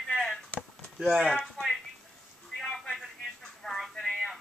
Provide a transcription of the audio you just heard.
Yeah. Seahawks plays at Houston tomorrow at 10 a.m.